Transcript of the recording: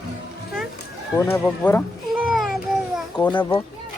कौन है बकबरा? कौन है?